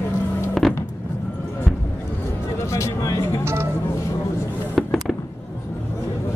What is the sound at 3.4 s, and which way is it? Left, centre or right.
Vehicle, right.